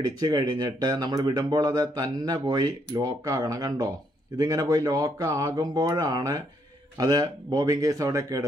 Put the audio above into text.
പിടിച്ചു കഴിഞ്ഞിട്ട് നമ്മൾ വിടുമ്പോൾ അത് തന്നെ പോയി ലോക്കാകണം. കണ്ടോ, ഇതിങ്ങനെ പോയി ലോക്കാകുമ്പോഴാണ് അത് ബോബിൻ കേസ് അവിടെ.